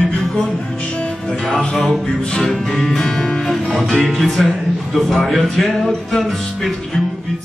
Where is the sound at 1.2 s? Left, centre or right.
Centre.